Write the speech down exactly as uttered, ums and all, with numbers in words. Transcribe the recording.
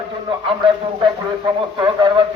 জন্য আমরা দুর্গাপুরের সমস্ত হকারবাসী।